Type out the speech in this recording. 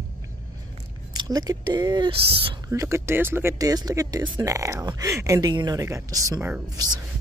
Look at this. Look at this. Look at this. Look at this now. And then you know they got the Smurfs.